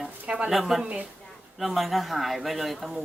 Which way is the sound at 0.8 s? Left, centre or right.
Right.